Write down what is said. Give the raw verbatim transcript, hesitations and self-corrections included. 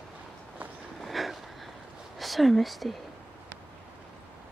So misty.